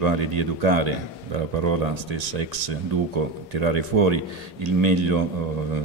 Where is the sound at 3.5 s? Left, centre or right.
Right.